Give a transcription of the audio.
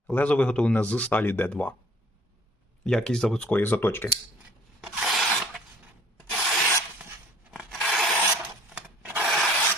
Лезо виготовлене з сталі D2. Якість заводської заточки.